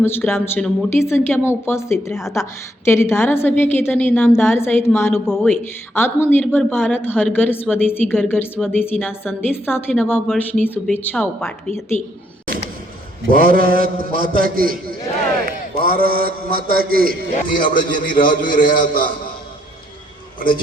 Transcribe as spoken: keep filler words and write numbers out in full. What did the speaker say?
તેમજ ગ્રામજનો મોટી સંખ્યામાં ઉપસ્થિત રહ્યા હતા. ત્યારે ધારાસભ્ય કેતન ઇનામદાર સહિત મહાનુભાવોએ આત્મનિર્ભર ભારત, હર ઘર સ્વદેશી, ઘર ઘર સ્વદેશીના સંદેશ સાથે નવા વર્ષની શુભેચ્છાઓ પાઠવી હતી. ભારત માતા કી, ભારત માતા કી. આપણે જેની રાહ જોઈ રહ્યા હતા અને.